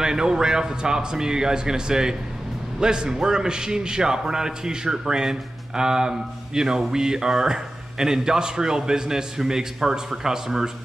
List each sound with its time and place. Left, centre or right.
0.0 s a man's voice: centre